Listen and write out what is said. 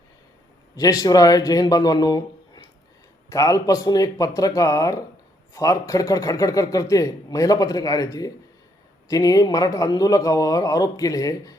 जय शिवराय, जय हिंद बांधवांनो. कालपासून एक पत्रकार फार खडखड खडखड करते, महिला पत्रकार आहे ती. तिने मराठा आंदोलकावर आरोप केले.